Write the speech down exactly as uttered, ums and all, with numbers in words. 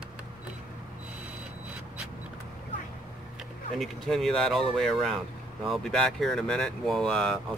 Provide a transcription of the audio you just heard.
And you continue that all the way around. Now I'll be back here in a minute and we'll, uh, I'll